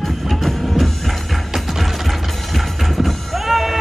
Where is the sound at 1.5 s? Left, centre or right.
Centre.